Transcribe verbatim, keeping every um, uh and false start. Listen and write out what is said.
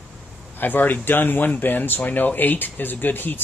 I've already done one bend, so I know eight is a good heat.